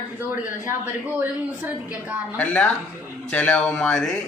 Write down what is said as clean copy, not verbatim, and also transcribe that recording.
ഓടിക്കുന്നത്. പക്ഷെ അവര് പോലും ശ്രദ്ധിക്കാം. കാരണം അല്ല, ചിലവന്മാര്.